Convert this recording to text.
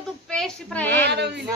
Do peixe pra eles.